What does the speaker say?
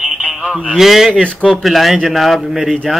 ये इसको पिलाएं जनाब मेरी जान।